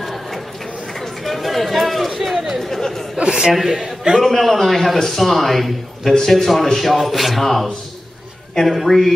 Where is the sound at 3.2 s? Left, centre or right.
Right.